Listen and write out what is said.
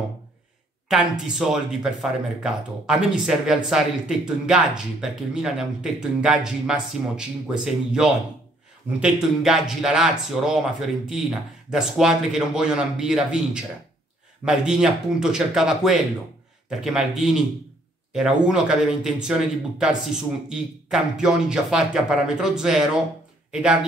Tanti soldi per fare mercato. A me mi serve alzare il tetto ingaggi, perché il Milan ha un tetto ingaggi massimo 5-6 milioni. Un tetto ingaggi da Lazio, Roma, Fiorentina, da squadre che non vogliono ambire a vincere. Maldini appunto cercava quello, perché Maldini era uno che aveva intenzione di buttarsi sui campioni già fatti a parametro zero e dargli